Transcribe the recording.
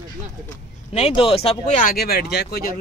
नहीं दो, सब कोई आगे बैठ जाए, कोई जरूर।